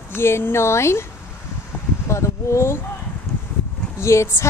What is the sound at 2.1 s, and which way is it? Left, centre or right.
Speech, left.